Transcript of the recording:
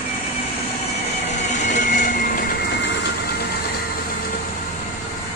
(no speech)